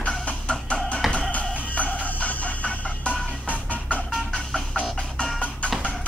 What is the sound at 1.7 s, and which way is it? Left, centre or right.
Music, left.